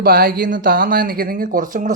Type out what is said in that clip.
ബാഗിൽ നിന്ന് താന്നായി നിൽക്കുന്നെങ്കിൽ കുറച്ചും കൂടെ.